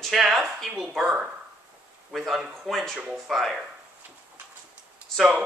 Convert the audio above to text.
Chaff he will burn with unquenchable fire. So,